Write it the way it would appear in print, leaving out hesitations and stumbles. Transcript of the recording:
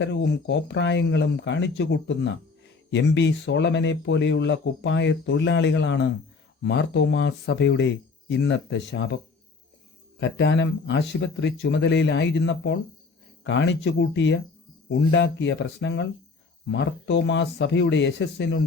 കോപ്രായങ്ങളും കാണിച്ചുകൂട്ടുന്ന MP സോളമനെ പോലെയുള്ള കുപ്പായ തൊഴിലാളികളാണ് മാർത്തോമാ സഭയുടെ ഇന്നത്തെ ശാപം. കറ്റാനം ആശുപത്രി ചുമതലയിലായിരുന്നപ്പോൾ കാണിച്ചുകൂട്ടിയ ഉണ്ടാക്കിയ പ്രശ്നങ്ങൾ മാർത്തോമാ സഭയുടെ യശസ്സിനുണ്ടാക്കിയ.